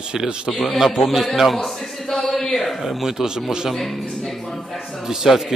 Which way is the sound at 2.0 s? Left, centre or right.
Centre.